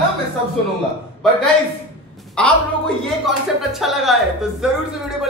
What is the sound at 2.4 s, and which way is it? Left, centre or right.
A man's voice, centre.